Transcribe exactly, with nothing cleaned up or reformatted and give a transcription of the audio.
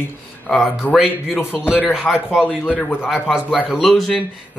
Uh, great, beautiful litter, high quality litter with iPods Black Illusion.